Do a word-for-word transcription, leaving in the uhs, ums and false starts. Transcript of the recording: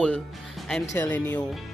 I'm telling you.